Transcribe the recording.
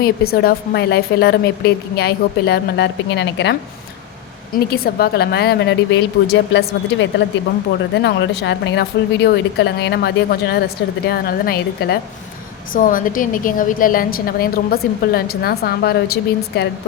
Episode of my life. எல்லோரும் எப்படி இருக்கீங்க? I hope எல்லோரும் நல்லா இருப்பீங்கன்னு நினைக்கிறேன். இன்றைக்கி செவ்வாய்க்கிழமை, நம்ம என்னுடைய வேல் பூஜை ப்ளஸ் வந்துட்டு வெத்தலை தீபம் போடுறது நான் உங்களோட ஷேர் பண்ணிக்கிறேன். நான் ஃபுல் வீடியோ எடுக்கலைங்க, ஏன்னா மதியம் கொஞ்சம் நேரம் ரெஸ்ட் எடுத்துகிட்டேன், அதனால தான் நான் எடுக்கலை. ஸோ வந்துட்டு இன்றைக்கி எங்கள் வீட்டில் லன்ச் என்ன பார்த்தீங்கன்னா ரொம்ப சிம்பிள் லன்ச் தான். சாம்பாரை வச்சு பீன்ஸ் கேரட்.